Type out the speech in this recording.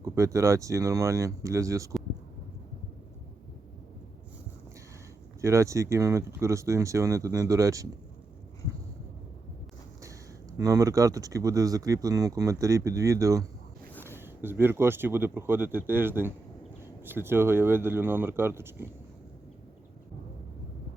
Купити рації нормальні для зв'язку. Ті рації, якими ми тут користуємося, вони тут недоречні. Номер карточки буде в закріпленому коментарі під відео. Збір коштів буде проходити тиждень. Після цього я видалю номер карточки.